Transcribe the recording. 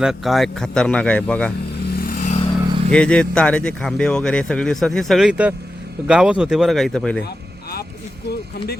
काय खतरनाक आहे बघा. हे जे तारेचे खांबे वगैरे हे सगळे दिसतात, हे सगळे इथं गावच होते बरं का इथं पहिले. आप इसको खंबे.